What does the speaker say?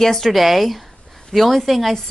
Yesterday, the only thing I